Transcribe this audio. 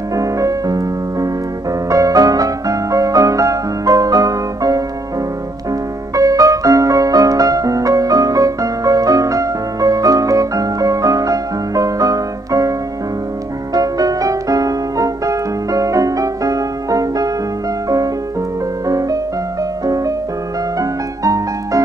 (no speech)